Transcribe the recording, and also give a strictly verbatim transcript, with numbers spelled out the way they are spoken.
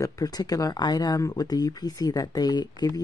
The particular item with the U P C that they give you.